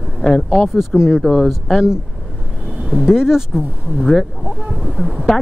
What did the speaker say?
and office commuters, and they just